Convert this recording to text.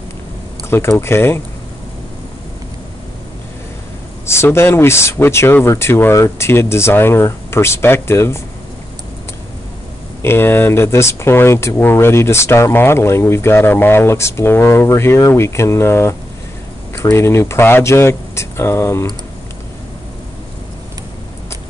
Click OK. So then we switch over to our Teiid Designer perspective, and at this point we're ready to start modeling. We've got our Model Explorer over here. We can create a new project.